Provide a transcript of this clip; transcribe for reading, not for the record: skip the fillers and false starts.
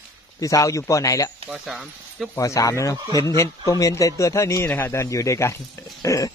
พี่สาวอยู่ปไหนแล้ว ป.3 ป.3แล้วเนาะผมเห็นแต่ตัวเท่านี้นะครับตอนอยู่ด้วยกัน